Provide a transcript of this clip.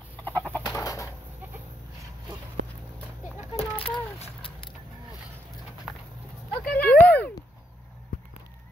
Di na kalabang. Oh, kalabang!